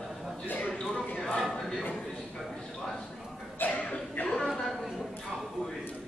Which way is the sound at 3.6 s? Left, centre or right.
Left.